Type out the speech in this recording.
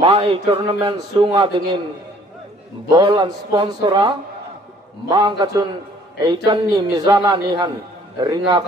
Ma ei tournament sunga dingin ball an sponsor a, ma angka chun ei ṭan ni mizana ni han ringa.